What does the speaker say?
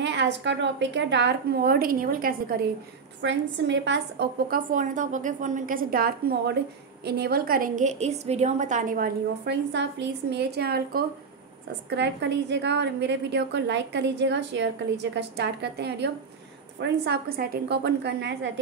आज का टॉपिक है dark mode enable कैसे करें। फ्रेंड्स, मेरे पास ओप्पो का फ़ोन है, तो ओप्पो के फ़ोन में कैसे dark mode enable करेंगे इस वीडियो में बताने वाली हूँ। फ्रेंड्स, आप प्लीज़ मेरे चैनल को सब्सक्राइब कर लीजिएगा और मेरे वीडियो को लाइक कर लीजिएगा, शेयर कर लीजिएगा। स्टार्ट करते हैं वीडियो। फ्रेंड्स, आपको सेटिंग को ओपन करना है। सेटिंग।